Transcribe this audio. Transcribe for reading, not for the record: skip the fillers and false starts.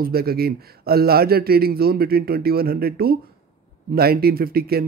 Back again. A larger trading zone between 2100 to 1950 can